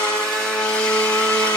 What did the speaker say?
(no speech)